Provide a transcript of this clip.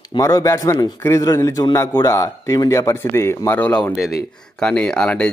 మరో బ్యాట్స్మెన్ క్రీజులో నిలిచి ఉన్నా కూడా టీమిండియా పరిస్థితి మరోలా ఉండేది. కానీ అలాంటి